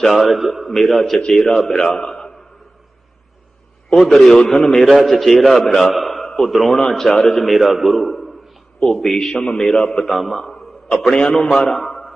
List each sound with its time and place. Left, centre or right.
0.0 s a man's voice: centre
3.9 s a man's voice: centre
9.2 s a man's voice: centre
11.1 s a man's voice: centre
11.5 s a man's voice: centre